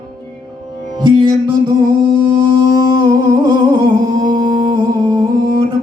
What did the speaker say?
എന്നു.